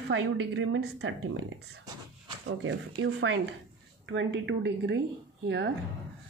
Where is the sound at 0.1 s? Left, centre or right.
Right.